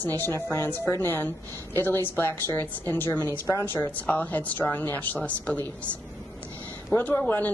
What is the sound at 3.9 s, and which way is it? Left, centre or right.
Speech, left.